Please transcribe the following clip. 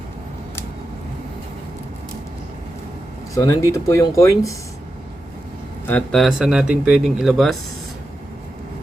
So nandito po yung coins. At saan natin pwedeng ilabas?